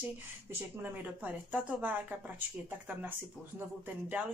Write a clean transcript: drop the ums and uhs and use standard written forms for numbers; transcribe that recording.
Takže jakmile mi dopade tato várka pračky, tak tam nasypu znovu ten další.